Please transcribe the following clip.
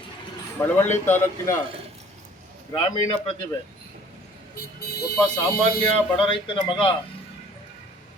ಮಳವಳ್ಳಿ ತಾಲೂಕಿನ ಗ್ರಾಮೀಣ ಪ್ರತಿಭೆ, ಒಬ್ಬ ಸಾಮಾನ್ಯ ಬಡ ರೈತನ ಮಗ.